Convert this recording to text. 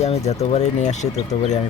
আমি যতবারই নিয়ে আসছি ততবারই আমি।